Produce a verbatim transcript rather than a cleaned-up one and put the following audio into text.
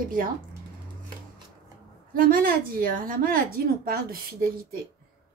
Bien. La maladie, hein, la maladie nous parle de fidélité.